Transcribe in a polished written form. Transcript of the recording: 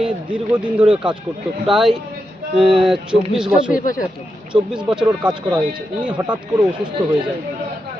দীর্ঘদিন ধরে কাজ করতো, প্রায় 24 বছর, 24 বছর ওর কাজ করা হয়েছে। উনি হঠাৎ করে অসুস্থ হয়ে যায়।